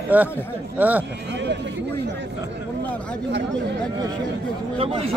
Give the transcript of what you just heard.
زوينة والله العظيم اللي دايز مع البشرية زوينة.